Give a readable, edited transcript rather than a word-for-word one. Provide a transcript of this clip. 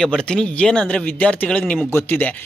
ಬರ್ತೀನಿ. ಏನಂದರೆ ವಿದ್ಯಾರ್ಥಿಗಳಿಗೆ ನಿಮ್ಗೆ ಗೊತ್ತಿದೆ.